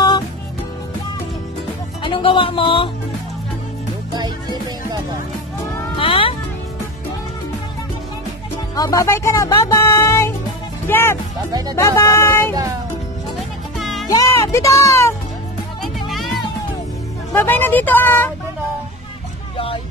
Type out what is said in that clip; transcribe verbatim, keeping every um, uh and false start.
Anong gawa mo? Ha? Oh, bye-bye ka na. Bye-bye. Jeff! Bye-bye. Jeff, dito! Bye-bye na dito ah.